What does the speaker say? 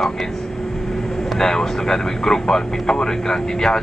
Loggins. Neos, together with Gruppo Alpitour e Grandi Viaggi.